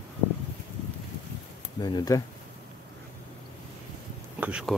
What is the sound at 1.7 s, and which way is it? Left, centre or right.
Speech, centre.